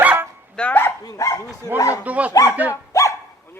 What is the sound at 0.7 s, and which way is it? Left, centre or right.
Speech, left.